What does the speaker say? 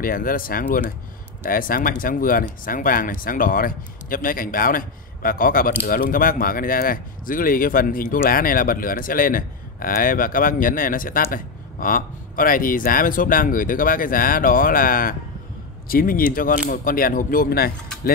Đèn rất là sáng luôn này. Đấy, sáng mạnh, sáng vừa này, sáng vàng này, sáng đỏ này, nhấp nháy cảnh báo này. Và có cả bật lửa luôn, các bác mở cái này ra đây. Giữ lì cái phần hình thuốc lá này là bật lửa nó sẽ lên này. Đấy, và các bác nhấn này nó sẽ tắt này. Đó. Con này thì giá bên shop đang gửi tới các bác cái giá đó là 90.000 cho một con đèn hộp nhôm như này. Lên.